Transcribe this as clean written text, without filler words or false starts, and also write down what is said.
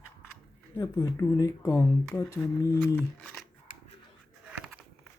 เมื่อเปิดดูในกล่องก็จะมี